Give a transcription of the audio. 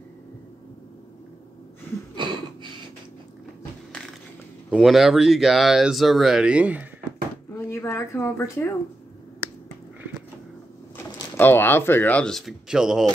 Whenever you guys are ready. Well, you better come over too. Oh, I figure I'll just kill the whole